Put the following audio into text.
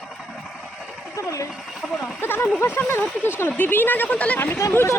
তো বললি খাবো না। তো আমার মুখের সামনে ধরতেছিস কেন? দিবি না যখন তাহলে আমি তো তুই তোর।